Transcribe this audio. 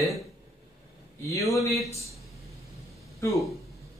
Unit 2.